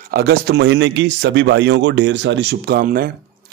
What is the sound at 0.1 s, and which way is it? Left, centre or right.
A man's voice, right.